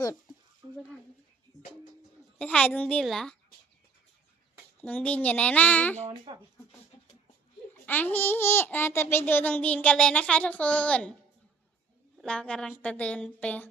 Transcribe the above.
ไปถ่ายลุงดินเหรอ ลุงดินอยู่ไหนนะ อ่ะฮิฮิเราจะไปดูลุงดินกันเลยนะคะทุกคน เรากำลังจะเดินไป